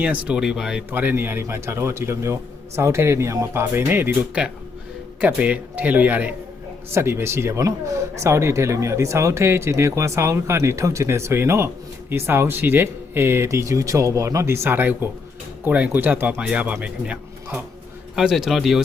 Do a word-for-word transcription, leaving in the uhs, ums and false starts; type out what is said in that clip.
Store တွေပါသွားတဲ့နေရာတွေမှာကျတော့ဒီလိုမျိုးစာအုပ်ထည့်တဲ့နေရာမှာပါပဲနဲ့ဒီလိုကတ်ကတ်ပဲထည့်လို့ရတဲ့စက်တွေပဲရှိတယ်ပေါ့နော်စာအုပ်တွေထည့်လို့မရဒီစာအုပ်ထည့်ချင်တယ်ကွာစာအုပ်ကနေထုတ်ချင်တယ်ဆိုရင်တော့ဒီစာအုပ်ရှိတဲ့အဲဒီယူချော်ပေါ့နော်ဒီစာတိုက်ကိုကိုယ်တိုင်ကိုယ်ကျသွားမှရပါမယ်ခင်ဗျဟုတ်အဲဒါဆိုကျွန်တော်ဒီ